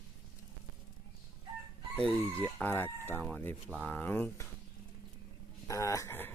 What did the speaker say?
এই যে আর একটা মানি প্লান্ট।